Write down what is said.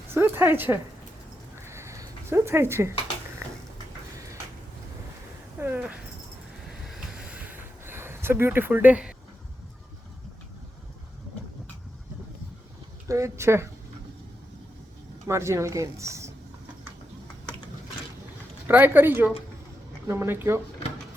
શું થાય છે? શું થાય છે? It's a beautiful day. તો એ જ છે marginal gains. Try કરી જો ને મને કહો.